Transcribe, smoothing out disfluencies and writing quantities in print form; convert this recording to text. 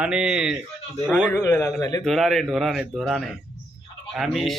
आणि धुराने डोळे लाल झाले. धुराने, धुराने, धुराने. आम्ही.